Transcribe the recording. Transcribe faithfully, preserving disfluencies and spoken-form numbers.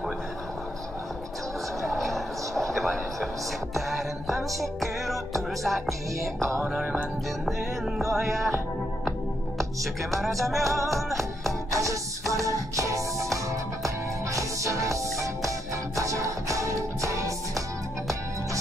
보여드리도록 하겠습니다. 기대 많이 해주세요. 색다른 방식으로 둘 사이에 언어를 만드는 거야. 쉽게 말하자면 I just wanna kiss, kiss your lips, 빠져가는 taste.